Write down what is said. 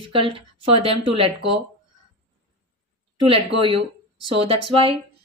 Difficult for them to let go you. So that's why.